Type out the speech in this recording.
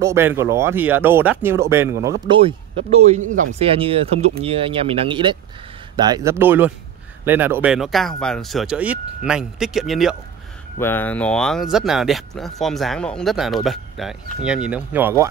Độ bền của nó thì đồ đắt nhưng độ bền của nó gấp đôi những dòng xe như thông dụng như anh em mình đang nghĩ đấy. Đấy, gấp đôi luôn. Nên là độ bền nó cao và sửa chữa ít, nành, tiết kiệm nhiên liệu. Và nó rất là đẹp nữa, form dáng nó cũng rất là nổi bật. Đấy, anh em nhìn không? Nhỏ gọn.